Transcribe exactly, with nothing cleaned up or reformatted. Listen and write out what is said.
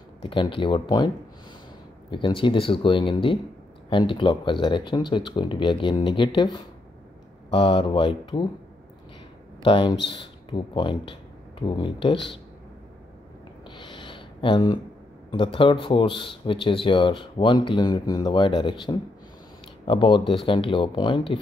The cantilevered point, you can see this is going in the anti-clockwise direction, so it's going to be again negative R Y two times two point two meters. And the third force, which is your one kilonewton in the y direction about this cantilever point, if